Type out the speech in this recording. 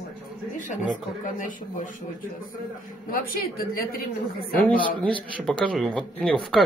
Видишь, она сколько, она еще больше вычесывает. Ну, вообще это для тримминга собак. Ну, не спеши, покажи. Вот мне в камеру.